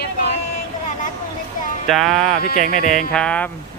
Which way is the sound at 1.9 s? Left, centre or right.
Centre.